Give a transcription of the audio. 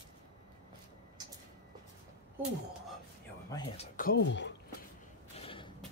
Ooh, yo, my hands are cold.